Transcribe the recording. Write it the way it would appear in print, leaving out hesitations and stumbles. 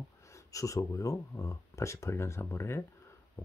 수소고요. 88년 3월에.